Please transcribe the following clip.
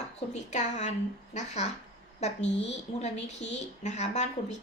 คนพิการนะคะ แบบนี้มูลนิธินะคะ บ้านคนพิ